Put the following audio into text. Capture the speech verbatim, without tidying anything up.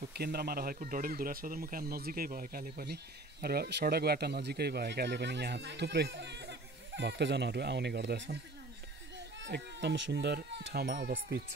केन्द्रमा रहेको डडेलधुरा सदरमुकाम नजिकै भएकाले पनि र सडकबाट नजिकै भएकाले पनि यहाँ थुप्रै भक्तजनहरू आउने गर्दछन्। एकदम सुन्दर ठाउँमा अवस्थित छ।